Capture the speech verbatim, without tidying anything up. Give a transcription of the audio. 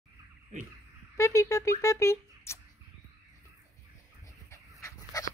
Hey. Puppy, puppy, puppy.